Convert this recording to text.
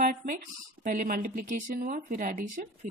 Part में पहले multiplication हुआ, फिर एडिशन, फिर।